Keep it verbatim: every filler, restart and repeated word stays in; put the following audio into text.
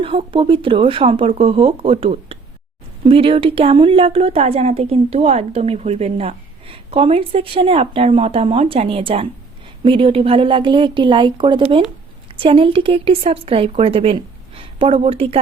হোক পবিত্র, সম্পর্ক হোক অটুট। ভিডিওটি কেমন লাগলো তা জানাতে কিন্তু একদমই ভুলবেন না। কমেন্ট সেকশনে আপনার মতামত জানিয়ে যান। ভিডিওটি ভালো লাগলে একটি লাইক করে দেবেন, চ্যানেলটিকে একটি সাবস্ক্রাইব করে দেবেন। পরবর্তী।